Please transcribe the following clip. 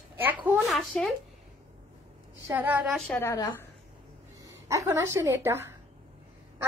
এখন আসেন সারারা সারারা, এখন আসেন এটা।